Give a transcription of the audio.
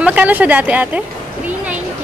Magkano siya dati, ate? 390.